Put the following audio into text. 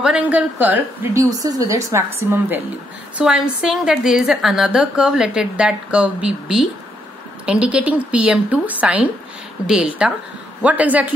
Angle curve reduces with its maximum value. So I am saying that there is another curve, let it that curve be B, indicating PM2 sine delta. What exactly